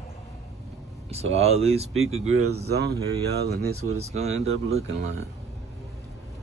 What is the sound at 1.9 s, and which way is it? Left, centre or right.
Speech, right.